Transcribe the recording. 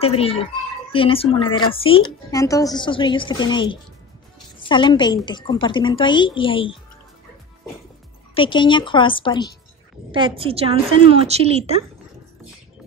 Brillo. Tiene su monedero así. Vean todos estos brillos que tiene ahí. Salen 20. Compartimento ahí y ahí. Pequeña crossbody. Betsey Johnson mochilita.